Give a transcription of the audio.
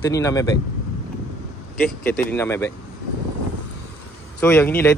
Kereta ni 6 airbag. Okay, kereta ni 6 airbag. So yang ini.